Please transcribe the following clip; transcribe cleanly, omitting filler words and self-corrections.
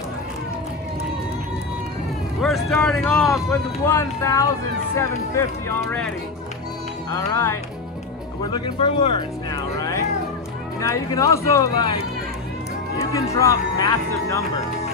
We're starting off with 1,750 already. All right. We're looking for words now, right? Now you can also, like, you can drop massive numbers.